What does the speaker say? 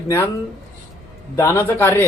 ज्ञान दानाचं कार्य.